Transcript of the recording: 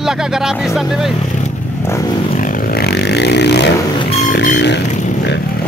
Laka garabe Stanley bay.